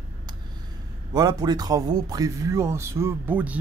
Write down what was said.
Voilà pour les travaux prévus en ce beau dimanche.